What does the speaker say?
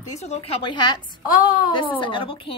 These are little cowboy hats. Oh. This is an edible candy.